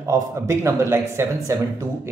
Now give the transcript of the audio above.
of a big number like 7728.